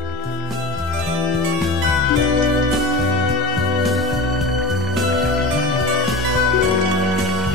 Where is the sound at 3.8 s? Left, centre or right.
Centre.